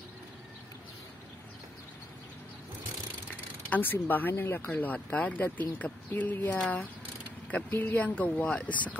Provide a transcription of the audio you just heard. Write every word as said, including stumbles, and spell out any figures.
Ang simbahan ng La Carlota, dating kapilya, kapilyang gawa sa